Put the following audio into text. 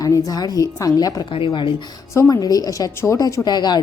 आणि झाड हे चांगल्या प्रकारे वाढेल. सो मंडळी, अशा छोट्या छोट्या गार्डन.